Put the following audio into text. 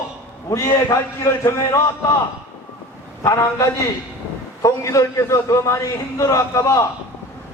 우리의 갈 길을 정해놓았다. 단 한 가지, 동지들께서 더 많이 힘들어할까봐.